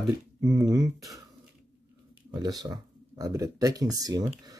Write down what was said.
Abre muito. Olha só. Abre até aqui em cima.